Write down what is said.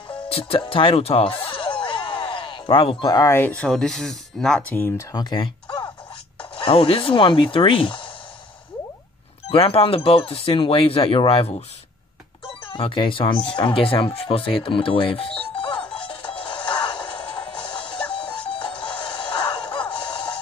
Title toss. Rival play. Alright, so this is not teamed. Okay. Oh, this is 1v3. Ground pound the boat to send waves at your rivals. Okay, so I'm guessing I'm supposed to hit them with the waves.